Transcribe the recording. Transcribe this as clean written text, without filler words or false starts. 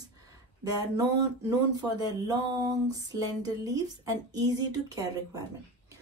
They are known for their long, slender leaves and easy to care requirement.